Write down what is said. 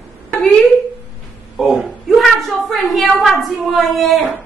Wi. Oh. You had your friend here, ou pa di mwen anyen.